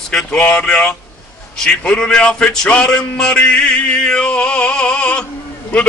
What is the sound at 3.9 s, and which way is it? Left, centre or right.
Music, centre.